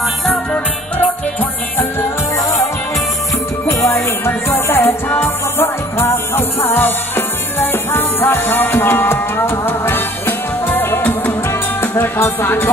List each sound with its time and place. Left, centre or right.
3.6 s music: left
12.2 s music: left